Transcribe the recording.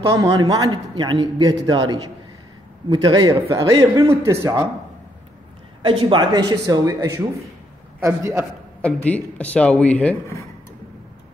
المقاومة أنا ما عندي يعني بها تداريج متغيرة، فاغير بالمتسعه. اجي بعدين شو أسوي؟ أشوف ابدي اساويها.